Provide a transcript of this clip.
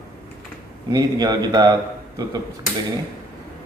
Ini tinggal kita tutup seperti ini.